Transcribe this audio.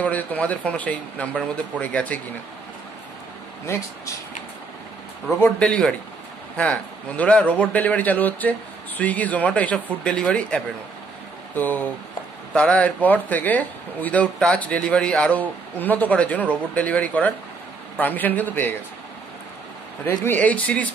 পারো যে তোমাদের ফোনও সেই নাম্বারের মধ্যে পড়ে গেছে কি না। Next, robot delivery. হ্যাঁ বন্ধুরা, রোবট ডেলিভারি চালু হচ্ছে সুইগি, জোম্যাটো এইসব ফুড ডেলিভারি অ্যাপের মধ্যে। তো তারা এরপর থেকে without touch delivery আরও উন্নত করার জন্য রোবট ডেলিভারি করার পারমিশন কিন্তু পেয়ে গেছে। Redmi 8 series.